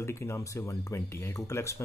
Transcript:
के नाम से 120, यानी टोटल एक्सपेंस।